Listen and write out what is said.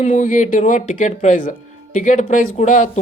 ಮೂವಿಗೆ ಇಟ್ಟಿರುವ ticket price ಕೂಡ.